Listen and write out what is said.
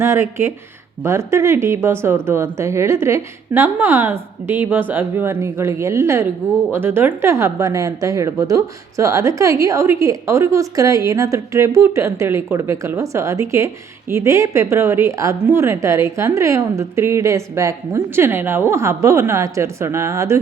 16ಕ್ಕೆ birthday D boss ಅವ್ರದ್ದು ಅಂತ ಹೇಳಿದರೆ ನಮ್ಮ ಡಿ ಬಾಸ್ ಅಭಿಮಾನಿಗಳಿಗೆಲ್ಲರಿಗೂ ಒಂದು ದೊಡ್ಡ ಹಬ್ಬನೇ ಅಂತ ಹೇಳ್ಬೋದು. ಸೊ ಅದಕ್ಕಾಗಿ ಅವರಿಗೋಸ್ಕರ ಏನಾದರೂ ಟ್ರಿಬ್ಯೂಟ್ ಅಂತೇಳಿ ಕೊಡಬೇಕಲ್ವ. ಸೊ ಅದಕ್ಕೆ ಇದೇ ಫೆಬ್ರವರಿ 13ನೇ ತಾರೀಕು, ಅಂದರೆ ಒಂದು 3 ಡೇಸ್ ಬ್ಯಾಕ್ ಮುಂಚೆನೇ ನಾವು ಹಬ್ಬವನ್ನು ಆಚರಿಸೋಣ. ಅದು.